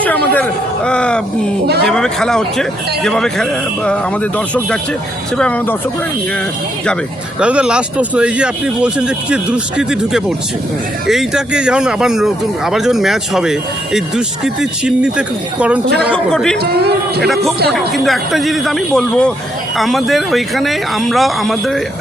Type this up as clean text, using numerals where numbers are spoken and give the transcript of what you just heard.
আমাদের যেভাবে খেলা হচ্ছে, যেভাবে খেলা আমাদের দর্শক যাচ্ছে, সেভাবে আমাদের দর্শকরা যাবে। দাদা, লাস্ট প্রশ্ন, এই যে আপনি বলছেন যে কিছু দুষ্কৃতি ঢুকে পড়ছে, এইটাকে যখন আবার নতুন আবার যখন ম্যাচ হবে, এই দুষ্কৃতি চিহ্নিতকরণ এটা খুব কঠিন, এটা খুব কঠিন। কিন্তু একটা জিনিস আমি বলবো, আমাদের ওইখানে আমরা আমাদের।